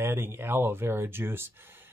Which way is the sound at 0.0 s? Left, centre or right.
Right.